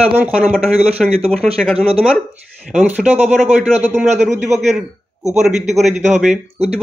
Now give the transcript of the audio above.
এবং খ নম্বরটা হয়ে গেল সংক্ষিপ্ত প্রশ্ন শেখার জন্য তোমার। এবং ছোট ক বড় কয়টা তো তোমাদের উদ্দীপকের উপরে ভিত্তি করে দিতে হবে। উদ্দীপক।